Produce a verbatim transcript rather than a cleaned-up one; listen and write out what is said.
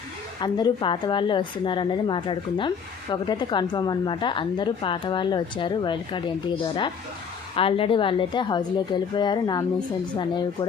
అందరూ పాత వాళ్ళే వస్తున్నారు అనేది మాట్లాడుకుందాం. ఒకటైతే కన్ఫర్మ్ అనమాట, అందరూ పాత వాళ్ళే వచ్చారు wild card entry ద్వారా. ఆల్రెడీ వాళ్ళైతే హౌస్లోకి వెళ్ళిపోయారు. నామినేషన్స్ అనేవి కూడా.